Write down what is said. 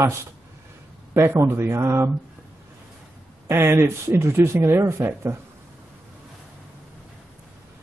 Back onto the arm, and it's introducing an error factor.